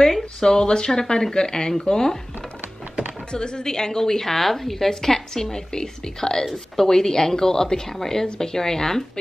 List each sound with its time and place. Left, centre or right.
0.2 s a woman's voice: left
3.3 s a woman's voice: left